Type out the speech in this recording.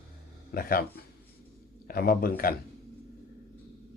นะครับ เอามาเบิ่งกัน